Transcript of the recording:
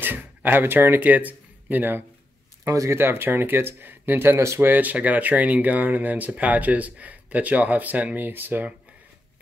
I have a tourniquet, you know, always good to have tourniquets. Nintendo Switch, I got a training gun, and then some patches that y'all have sent me. So.